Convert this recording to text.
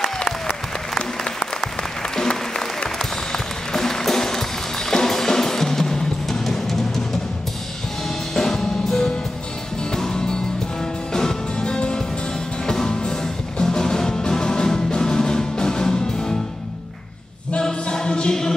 Vamos sacudir.